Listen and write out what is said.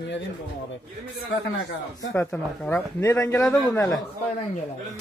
Deyin bo'ladi. Sifatına qarab. Sifatına qarab. Nereden keladi bu nelar? Xitoydan keladi.